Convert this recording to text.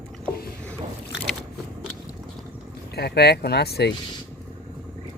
কাঁকড়া এখন আছেই।